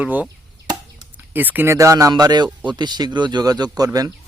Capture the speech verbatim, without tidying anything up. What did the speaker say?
বলবো, স্ক্রিনে দেওয়া নাম্বারে অতি শীঘ্র যোগাযোগ করবেন।